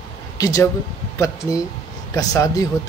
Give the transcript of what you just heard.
कि जब पत्नी का शादी होता।